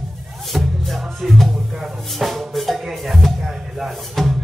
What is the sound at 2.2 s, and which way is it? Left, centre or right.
Music, centre.